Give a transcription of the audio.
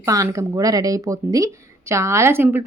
పానకం కూడా రెడీ అయిపోతుంది. చాలా సింపుల్.